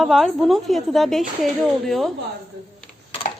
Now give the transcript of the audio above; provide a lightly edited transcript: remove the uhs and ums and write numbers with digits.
Var. Bunun fiyatı da 5 TL oluyor.